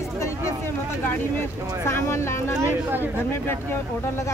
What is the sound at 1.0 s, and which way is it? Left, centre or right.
Speech, left.